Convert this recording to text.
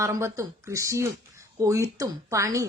പറമ്പത്തും കൃഷിയും കൊയ്ത്തും പണി.